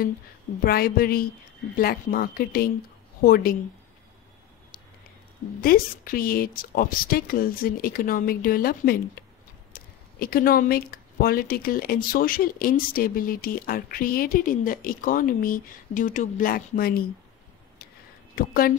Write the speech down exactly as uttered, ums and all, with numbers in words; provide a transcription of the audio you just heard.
Bribery, black marketing, hoarding. This creates obstacles in economic development. Economic, political and social instability are created in the economy due to black money. To